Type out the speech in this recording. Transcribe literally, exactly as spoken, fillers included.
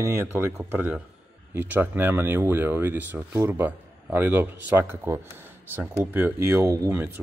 Nije toliko prljav i čak nema ni ulje, evo, vidi se od turba, ali dobro, svakako sam kupio i ovu gumicu.